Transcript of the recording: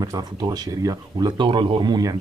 كتعرفوا الدورة الشهرية ولا الدورة الهرمونيه.